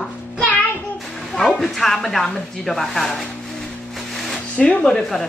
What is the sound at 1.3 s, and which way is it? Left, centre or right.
Speech, centre.